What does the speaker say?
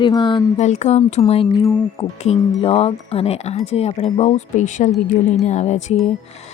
Everyone, welcome to my new cooking vlog. અને આજે આપણે બહુ સ્પેશિયલ વિડીયો લઈને આવ્યા છીએ.